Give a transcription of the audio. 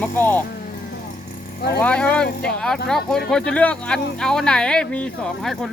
มะกอก เอาไว้เออเราคนจะเลือกอันเอาไหนมีสองให้คน